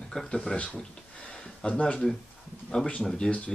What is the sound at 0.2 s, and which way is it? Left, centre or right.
Speech, centre.